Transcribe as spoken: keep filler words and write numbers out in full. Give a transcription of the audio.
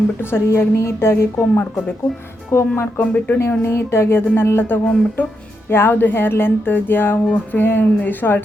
ಬಿಟ್ಟು ಸರಿಯಾಗಿ ನೀಟಾಗಿ ಕೋಮ್ ಮಾಡ್ಕೋಬೇಕು. ಕೋಮ್ ಮಾಡ್ಕೊಂಬಿಟ್ಟು ನೀವು ನೀಟಾಗಿ ಅದನ್ನೆಲ್ಲ ತೊಗೊಂಬಿಟ್ಟು ಯಾವುದು ಹೇರ್ ಲೆಂತ್, ಯಾವ ಶಾರ್ಟ್.